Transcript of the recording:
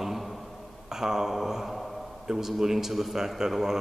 How it was alluding to the fact that a lot